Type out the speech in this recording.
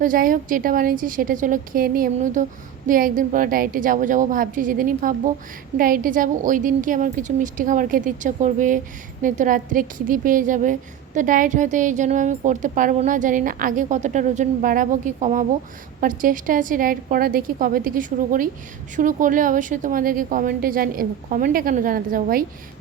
তো যাই হোক, যেটা বানিয়েছি সেটা চলো খেয়ে নিই। এমনিও তো দু একদিন পর ডায়েটে যাবো যাবো ভাবছি, যেদিনই ভাববো ডায়েটে যাবো ওই দিন কি আমার কিছু মিষ্টি খাবার খেতে ইচ্ছা করবে, নয়তো রাত্রে খিদে পেয়ে যাবে। তো ডায়েট হয়তো এই জন্য আমি করতে পারবো না, জানি না আগে কতটা ওজন বাড়াবো কি কমাবো, বাট চেষ্টা আছে ডায়েট করা, দেখি কবে থেকে শুরু করি। শুরু করলে অবশ্যই তোমাদেরকে কমেন্টে কেন জানাতে যাবো ভাই,